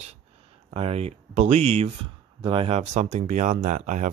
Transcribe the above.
I believe that I have something beyond that. I have